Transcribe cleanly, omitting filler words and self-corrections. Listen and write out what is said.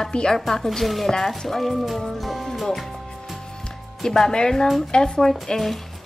PR packaging nila. So, ayan o, look, look. Diba? Meron ng effort eh.